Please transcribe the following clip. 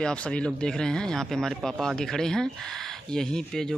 आप सभी लोग देख रहे हैं, यहाँ पे हमारे पापा आगे खड़े हैं। यहीं पे जो।